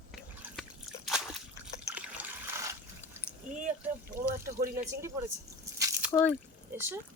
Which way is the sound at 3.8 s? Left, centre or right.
Centre.